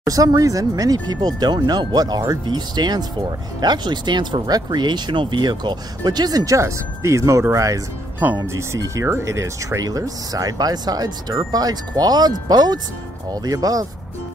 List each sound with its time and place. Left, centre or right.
0.0 s speech: right